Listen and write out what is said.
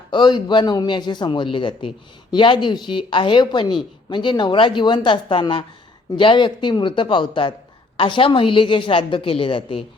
अविधवा नवमी असे समजले जाते. या दिवशी आहेवपणी म्हणजे नवरा जिवंत असताना ज्या व्यक्ती मृत पावतात अशा महिलेचे श्राद्ध केले जाते.